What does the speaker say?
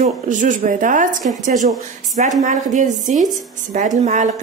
جوج بيضات، كنحتاجو 7 المعالق ديال الزيت، 7 المعالق.